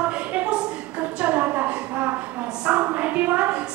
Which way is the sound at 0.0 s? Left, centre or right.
Right.